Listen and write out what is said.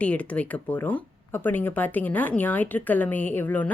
எடுத்து வைக்க போகிறோம். அப்போ நீங்கள் பார்த்தீங்கன்னா ஞாயிற்றுக்கிழமை எவ்வளோன்னா